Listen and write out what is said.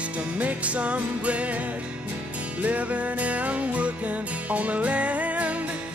To make some bread, living and working on the land.